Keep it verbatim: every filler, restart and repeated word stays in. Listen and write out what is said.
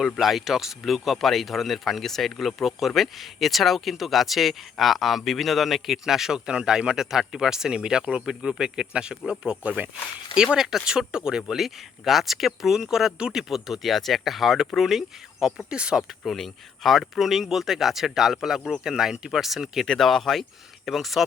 Blitox, blue copper এই ধরনের ফাঙ্গিসাইডগুলো প্রয়োগ করবেন। এছাড়াও কিন্তু গাছে বিভিন্ন ধরনের কীটনাশক, যেমন ডাইমাটের thirty percent, imidacloprid গ্রুপের কীটনাশকগুলো প্রয়োগ করবেন। এবার একটা ছোট্ট করে বলি, গাছকে প্রুন করার দুটি পদ্ধতি আছে, একটা হার্ড প্রুনিং, অপরটি soft pruning. Hard pruning বলতে গাছের ডালপালাগুলোকে নাইনটি পার্সেন্ট কেটে দেওয়া হয় এবং সফট